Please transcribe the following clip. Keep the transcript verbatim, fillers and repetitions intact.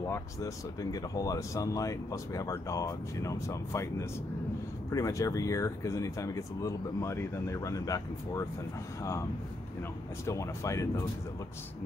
Blocks this so it didn't get a whole lot of sunlight. And plus we have our dogs, you know, so I'm fighting this pretty much every year because anytime it gets a little bit muddy, then they're running back and forth. And, um, you know, I still want to fight it though because it looks